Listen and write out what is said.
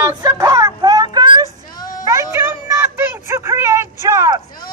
Don't support workers. They do nothing to create jobs.